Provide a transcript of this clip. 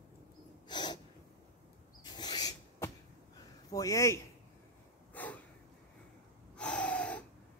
48.